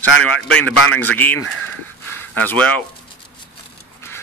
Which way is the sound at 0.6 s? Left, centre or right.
Left.